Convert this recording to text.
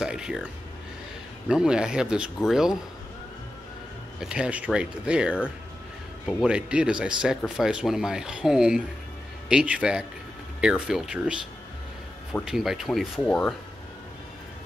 Side here. Normally I have this grill attached right there, but what I did is I sacrificed one of my home HVAC air filters, 14 by 24.